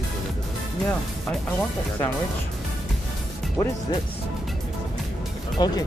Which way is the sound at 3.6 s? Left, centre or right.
Centre.